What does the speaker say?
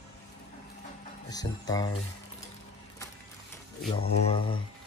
Center dọn.